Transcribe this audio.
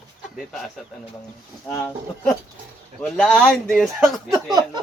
Hindi, taas at ano lang yun. Ah. Wala, hindi yun sakto. Dito yan.